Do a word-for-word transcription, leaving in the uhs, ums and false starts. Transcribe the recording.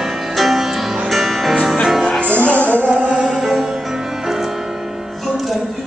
Whenever I looked at you.